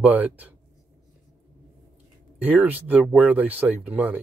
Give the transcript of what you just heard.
But here's where they saved money.